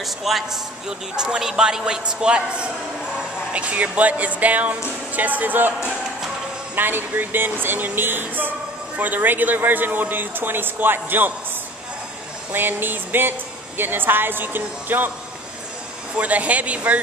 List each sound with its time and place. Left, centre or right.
0.0 s a man's voice: centre; by 11.3 s right
12.5 s speech: right
16.2 s speech: right